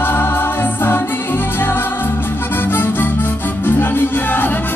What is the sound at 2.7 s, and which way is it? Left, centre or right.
Music, left.